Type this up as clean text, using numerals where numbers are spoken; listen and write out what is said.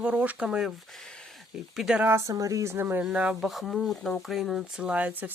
Ворожками, підарасами різними на Бахмут, на Україну надсилаються.